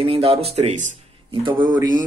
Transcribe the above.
Emendar os três. Então eu oriento.